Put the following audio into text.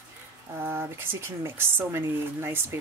Because you can make so many nice